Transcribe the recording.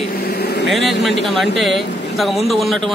Management కింద అంటే ఇంతకు ముందు ఉన్నటువంటి.